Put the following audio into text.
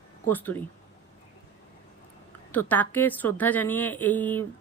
কস্তুরী। তো তাকে শ্রদ্ধা জানিয়ে এই